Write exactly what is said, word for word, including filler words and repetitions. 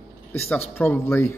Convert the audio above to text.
This stuff's probably